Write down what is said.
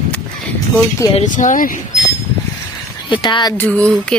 मूर्तिहरू छ यता। के।